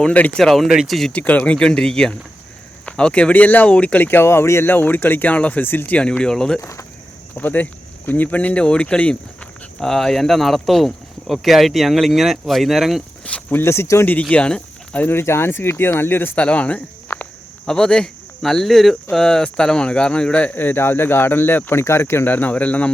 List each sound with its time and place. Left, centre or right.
0.1 s speech: left
0.3 s speech: centre
1.1 s speech: centre; by 4.7 s left
4.7 s speech: left; by 6.6 s centre
6.6 s speech: left
7.3 s speech: left; by 13.0 s centre
13.2 s a sound: centre
13.6 s speech: left
14.1 s speech: centre
15.0 s speech: left
16.4 s speech: centre
17.7 s speech: centre